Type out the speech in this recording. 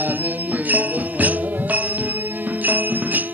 Dnyandev.